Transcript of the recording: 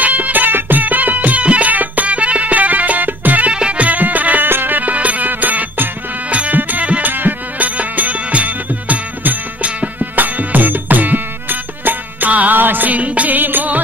ఆశించి.